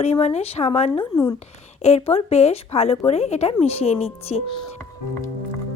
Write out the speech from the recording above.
পরিমাণে সামান্য নুন। এরপর বেশ ভালো করে এটা মিশিয়ে নিচ্ছি।